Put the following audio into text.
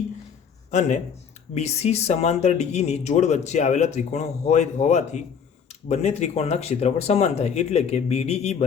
અને બીસી સમાંતર ડીઈની જોડ વચ્ચે આવેલા ત્રિકોણ હોવાથી બંને ત્રિકોણના ક્ષેત્રફળ સમાન થાય, એટલે કે બીડીઈ.